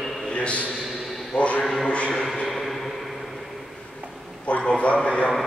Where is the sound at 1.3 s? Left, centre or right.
Left.